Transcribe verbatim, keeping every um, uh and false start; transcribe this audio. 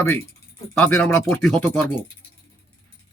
তাদের আমরা প্রতিহত করব।